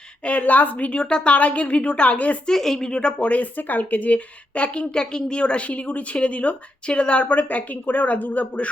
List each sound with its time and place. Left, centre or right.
0.3 s a woman's voice: left
2.5 s a woman's voice: centre
3.2 s a woman's voice: left